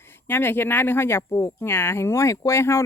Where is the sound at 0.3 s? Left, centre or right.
Left.